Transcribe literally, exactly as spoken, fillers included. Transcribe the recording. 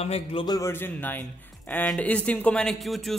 है global version nine. And इस theme को मैंने क्यों चूज